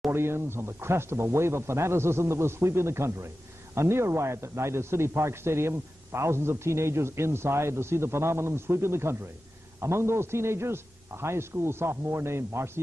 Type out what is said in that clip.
Orleans on the crest of a wave of fanaticism that was sweeping the country. A near riot that night at City Park Stadium, thousands of teenagers inside to see the phenomenon sweeping the country. Among those teenagers, a high school sophomore named Marcia.